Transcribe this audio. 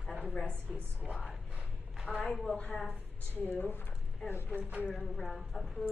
At the rescue squad. I will have to, with your approval.